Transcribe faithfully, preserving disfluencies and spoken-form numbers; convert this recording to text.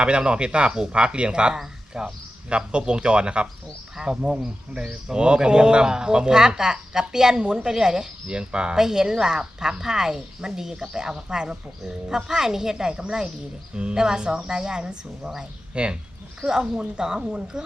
ไปนำน้องเพชรหน้าปลูกผักเลี้ยงสัตว์ จ้า ครับ ครับครบวงจรนะครับ ปลูกผัก ประมงได้โอ้ ประมง ประมงนำ ปลูก ประมง ผักกะกะเปลี่ยนหมุนไปเรื่อยเด้ เลี้ยงปลา ไปเห็นว่าผักพายมันดีก็ไปเอาผักพายมาปลูก โอ้ ผักพายนี่เฮ็ดได้กำไรดีเด้ อืม แต่ว่าสองตายายมันสูบเอาไว้ แห้ง คือเอาหุ่นต่อเอาหุ่นคือ